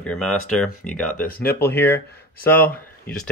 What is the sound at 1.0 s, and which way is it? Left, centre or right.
Speech, left.